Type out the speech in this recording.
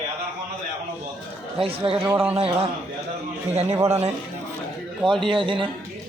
Rice ప్యాకెట్లు కూడా ఉన్నాయి ఇక్కడ. మీకు అన్నీ కూడా క్వాలిటీ అయితేనే.